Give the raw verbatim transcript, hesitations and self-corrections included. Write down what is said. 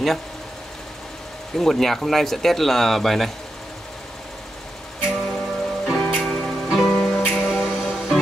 Nhé. Cái nguồn nhạc hôm nay em sẽ test là bài này.